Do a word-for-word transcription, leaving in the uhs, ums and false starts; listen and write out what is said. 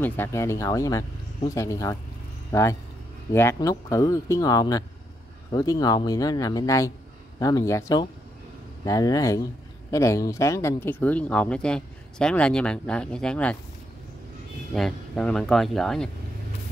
Mình sạc ra điện thoại nha bạn, muốn sạc điện thoại. Rồi gạt nút khử tiếng ồn nè, khử tiếng ồn thì nó nằm bên đây đó, mình gạt xuống là nó hiện cái đèn sáng lên, cái khử tiếng ồn nó sẽ sáng lên nha bạn. Đó, cái sáng lên nè, cho các bạn coi rõ nha.